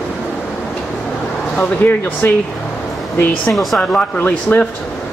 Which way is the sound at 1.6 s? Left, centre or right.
Left.